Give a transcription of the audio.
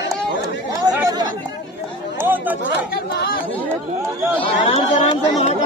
आराम से आराम से।